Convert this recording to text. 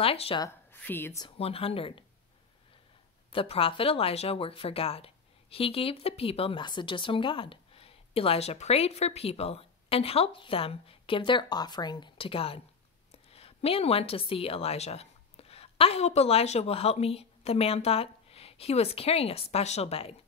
Elisha feeds 100. The prophet Elijah worked for God. He gave the people messages from God. Elijah prayed for people and helped them give their offering to God. Man went to see Elijah. I hope Elijah will help me, the man thought. He was carrying a special bag.